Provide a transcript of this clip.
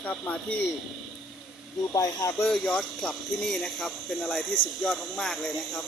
ครับมาที่ ดูไบฮาร์เบอร์ยอชต์คลับที่นี่นะครับ เป็นอะไรที่สุดยอดมากๆเลยนะครับ